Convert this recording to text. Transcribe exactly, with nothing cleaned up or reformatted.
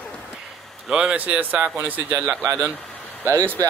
Lò Mercedes sa, konnen se Jadlak ladan. Ba respè.